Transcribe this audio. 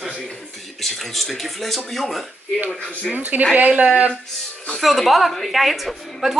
Er zit geen stukje vlees op de jongen. Eerlijk gezegd. Misschien heb je hele gevulde ballen, weet jij het? Wat